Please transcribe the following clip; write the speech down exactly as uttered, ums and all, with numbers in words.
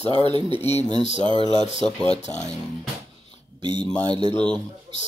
Sorrel in the evening, sorrel at supper time. Be my little.